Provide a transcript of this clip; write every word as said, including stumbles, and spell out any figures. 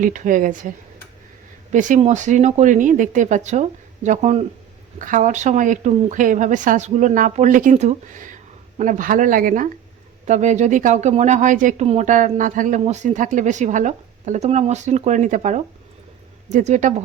হয়ে গেছে। বেশি মসৃণও করিনি, দেখতেই পাচ্ছ। যখন খাওয়ার সময় একটু মুখে এভাবে শ্বাসগুলো না পড়লে কিন্তু মানে ভালো লাগে না। তবে যদি কাউকে মনে হয় যে একটু মোটা না থাকলে মসৃণ থাকলে বেশি ভালো, তাহলে তোমরা মসৃণ করে নিতে পারো। যেহেতু এটা।